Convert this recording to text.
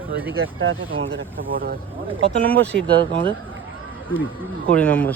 ওইদিকে একটা আছে, তোমাদের একটা বড় আছে। কত নম্বর সিট দাদা তোমাদের? 20 নম্বর।